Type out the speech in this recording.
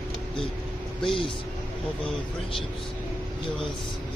The base of our friendships give us.